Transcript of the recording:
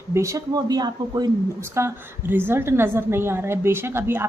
बेशक वो अभी आपको कोई उसका रिजल्ट नज़र नहीं आ रहा है, बेशक अभी आप।